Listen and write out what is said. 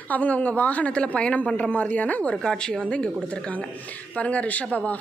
அவங்கவுங்க வாகனத்தில் பயணம் பண்ணுற மாதிரியான ஒரு காட்சியை வந்து இங்கே கொடுத்துருக்காங்க. பாருங்கள், ரிஷப.